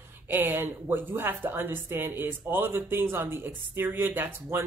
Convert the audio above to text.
And what you have to understand is all of the things on the exterior, that's one